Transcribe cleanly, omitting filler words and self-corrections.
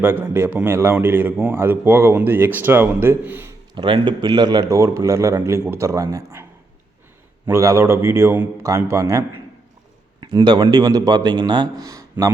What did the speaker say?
Back ரெண்டு எப்போவுமே எல்லா வண்டியிலையும் இருக்கும். அது போக வந்து எக்ஸ்ட்ரா வந்து ரெண்டு பில்லரில், டோர் பில்லரில் ரெண்டுலேயும் கொடுத்துட்றாங்க. உங்களுக்கு அதோட வீடியோவும் காமிப்பாங்க. இந்த வண்டி வந்து பார்த்தீங்கன்னா நம்ம.